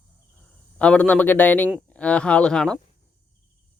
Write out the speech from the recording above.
അവിടെ നമുക്ക് dining hall കാണാം.